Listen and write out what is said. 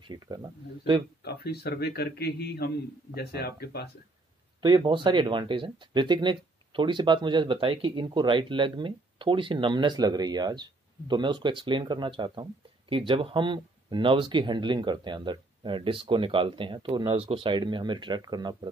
Treat करना। तो काफी सर्वे करके ही हम जैसे आपके पास है। तो ये बहुत सारी एडवांटेज है। ऋतिक ने थोड़ी सी बात मुझे आज बताई कि इनको राइट लेग में थोड़ी सी नमनेस लग रही है आज, तो मैं उसको एक्सप्लेन करना चाहता हूँ कि जब हम नर्व्स की हैंडलिंग करते हैं, अंदर डिस्क को निकालते हैं, तो नर्व्स को साइड में हमें रिट्रैक्ट करना पड़ता।